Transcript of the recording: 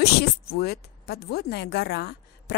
Существует подводная гора.